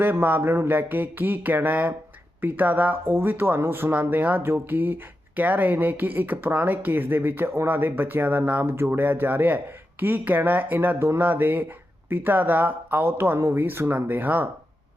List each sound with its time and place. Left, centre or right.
0.0 s speech: right